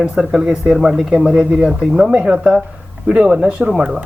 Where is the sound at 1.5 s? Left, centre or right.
Centre.